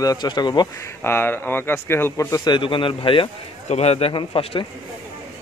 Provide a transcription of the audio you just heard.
দেওয়ার চেষ্টা করব। আর আমার কাছকে হেল্প করতেছে এই দোকানের ভাইয়া। তো ভাইয়া দেখান ফার্স্টে।